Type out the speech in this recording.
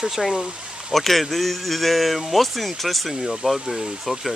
For training. Okay, the most interesting about the Ethiopian.